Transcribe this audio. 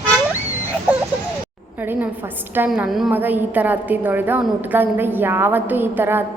ನೋಡಿ, ನಾನು first time ನನ್ನ ಮಗ ಈ ಥರ ಹತ್ತಿದ್ದು ನೋಡಿದ್ದು. ಅವ್ನು ಹುಟ್ಟಿದಾಗಿಂದ ಯಾವತ್ತೂ ಈ ಥರ.